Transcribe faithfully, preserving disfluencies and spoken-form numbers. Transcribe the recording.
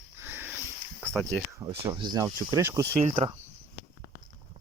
Кстати, ось зняв цю кришку з фільтра.